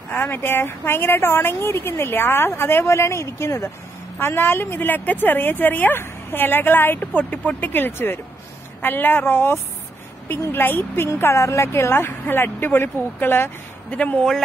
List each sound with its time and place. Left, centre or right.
0.1 s speech: left
13.9 s speech: centre